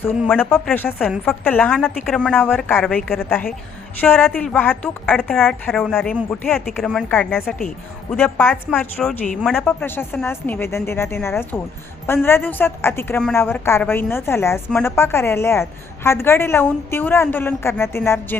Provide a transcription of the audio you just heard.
असून मनपा प्रशासन फक्त लहान अतिक्रमणावर कारवाई करत आहे. शहरातील वाहतूक अडथळा ठरवणारे मोठे अतिक्रमण काढण्यासाठी उद्या 5 मार्च रोजी मनपा प्रशासनास निवेदन देण्यात येणार असून 15 दिवसात अतिक्रमणावर कारवाई न झाल्यास मनपा कार्यालयात हातगाडे लावून तीव्र आंदोलन करण्यात येणार.